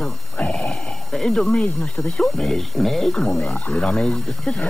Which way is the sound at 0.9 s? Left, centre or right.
Centre.